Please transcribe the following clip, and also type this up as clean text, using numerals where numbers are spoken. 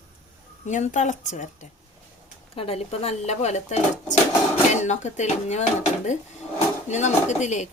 ഇനി ഒന്ന് തിളച്ച് വരട്ടെ. കടലിപ്പോൾ നല്ല പോലെ തിളച്ച് എണ്ണൊക്കെ തെളിഞ്ഞ് വന്നിട്ടുണ്ട്. ഇനി നമുക്കിതിലേക്ക്